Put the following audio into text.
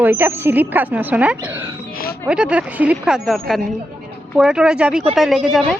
ওইটা স্লিপ খাস না শোনা, ওইটাতে স্লিপ খাওয়ার দরকার নেই, পড়ে টরে যাবি, কোথায় লেগে যাবে।